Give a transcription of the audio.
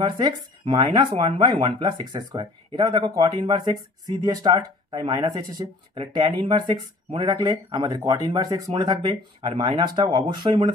X minus one by one plus x square। এটাও দেখো, কট inverse x, C দিয়ে start, তাই মাইনাস এসেছে। তাহলে tan inverse x মনে রাখলে আমাদের কট ইনভার্স এক্স মনে থাকবে, আর মাইনাসটাও অবশ্যই মনে।